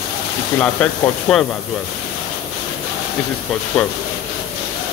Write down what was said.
It will affect court 12 as well. This is court 12.